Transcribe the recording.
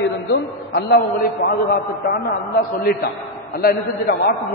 இருந்தும் அல்லாஹ் உங்களை பாதுகாத்துட்டான்னு அல்லாஹ் சொல்லிட்டான். அல்லாஹ் என்ன செஞ்சிட்டான்? வாக்கு.